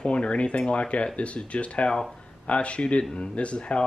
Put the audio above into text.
Point or anything like that. This is just how I shoot it, and this is how